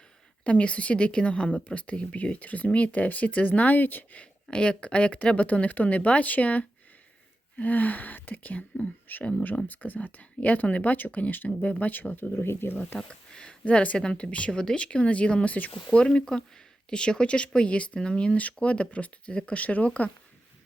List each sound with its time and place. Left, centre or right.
0.4 s speech: left
3.8 s speech: left
4.5 s speech: left
11.4 s speech: left
12.3 s speech: left
13.3 s speech: centre
13.7 s speech: left
15.5 s speech: left
16.0 s speech: left